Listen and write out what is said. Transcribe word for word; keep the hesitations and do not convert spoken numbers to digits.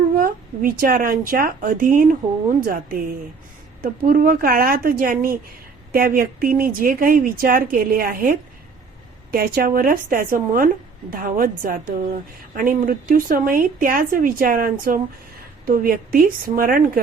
विचारांच्या अधीन होऊन जाते. तर पूर्व काळात ज्यांनी त्या व्यक्तीने जे काही विचार केले आहेत, त्याच्यावरच त्याचं मन धावत जातं आणि मृत्यूसमयी त्याच विचारांचं तो व्यक्ती स्मरण.